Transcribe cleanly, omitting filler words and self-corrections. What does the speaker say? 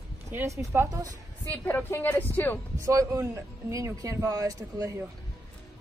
¿Tienes mis patos? Sí, pero ¿quién eres tú? Soy un niño quien va a este colegio.